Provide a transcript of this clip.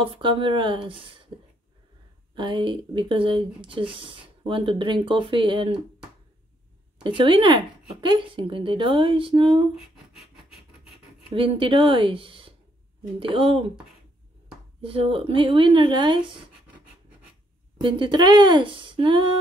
Off cameras. Because I just want to drink coffee and it's a winner. Okay, 52 now. 22. 21. So, may winner, guys. 23 now.